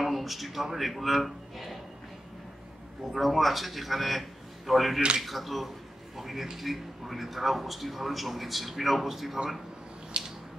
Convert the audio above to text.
অনুষ্ঠিত হবে, রেগুলার প্রোগ্রামও আছে যেখানে টলিউডের বিখ্যাত অভিনেত্রী অভিনেতারা উপস্থিত হবেন, সঙ্গীত শিল্পীরা উপস্থিত হবেন।